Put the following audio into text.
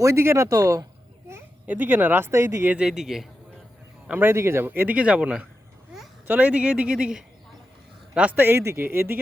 ওইদিকে না তো, এদিকে না, রাস্তা এইদিকে, এই যে এইদিকে। আমরা এদিকে যাব, এদিকে যাব না। চলো এদিকে, এদিকে, এদিকে, রাস্তা এইদিকে, এদিকে।